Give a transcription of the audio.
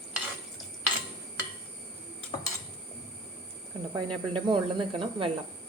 കണ്ടോ, പൈനാപ്പിളിന്റെ മുകളിൽ നിൽക്കണം വെള്ളം.